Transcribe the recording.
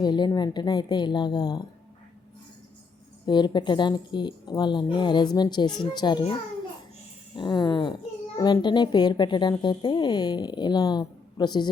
వెళ్ళిన వెంటనే అయితే ఇలాగా పేరు పెట్టడానికి వాళ్ళన్నీ అరేంజ్మెంట్ చేసి ఉంచారు. వెంటనే పేరు పెట్టడానికైతే ఇలా ప్రొసీజర్.